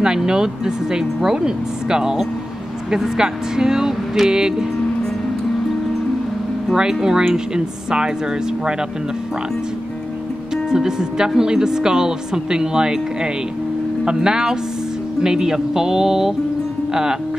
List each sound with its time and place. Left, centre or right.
0.0 s speech: centre
6.7 s speech: centre
10.7 s speech: centre